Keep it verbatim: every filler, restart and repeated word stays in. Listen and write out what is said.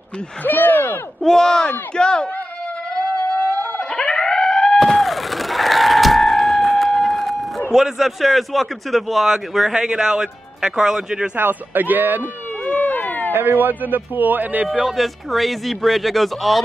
Two, one, go! What is up, Sharers? Welcome to the vlog. We're hanging out with, at Carlo and Ginger's house again. Everyone's in the pool, and they built this crazy bridge that goes all the